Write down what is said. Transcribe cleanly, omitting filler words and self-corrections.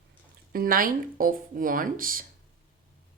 Nine of Wands.